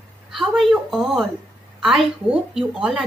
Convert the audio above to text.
How are you all? I hope you all are